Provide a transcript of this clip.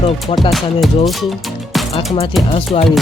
ફોટા સામે જોઉં છું, આંખમાંથી આંસુ આવી.